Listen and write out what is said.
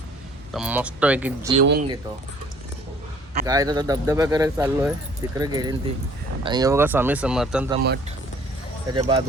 तर मस्त की जेवून घेतो. काय तर धबधबा करायला चाललोय, तिकडे गेली ती. आणि हे बघा स्वामी समर्थांचा मठ, त्याच्या बाजू.